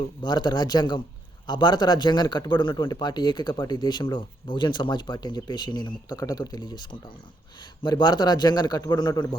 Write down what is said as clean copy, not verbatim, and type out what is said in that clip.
భారత రాజ్యాంగం, ఆ భారత రాజ్యాంగానికి కట్టుబడి ఉన్నటువంటి పార్టీ, ఏకైక పార్టీ దేశంలో బహుజన్ సమాజ్ పార్టీ అని చెప్పేసి నేను ముక్తకట్టతో తెలియజేసుకుంటా ఉన్నాను. మరి భారత రాజ్యాంగానికి కట్టుబడి ఉన్నటువంటి